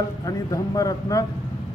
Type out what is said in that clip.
आणि धम्मरत्न.